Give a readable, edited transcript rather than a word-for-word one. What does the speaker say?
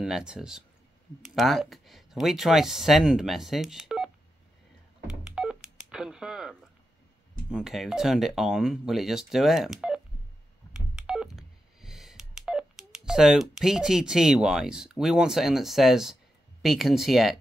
Letters. Back. So we try send message. Confirm. Okay, we turned it on. Will it just do it? So PTT wise, we want something that says BeaconTX.